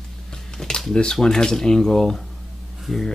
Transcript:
This one has an angle here.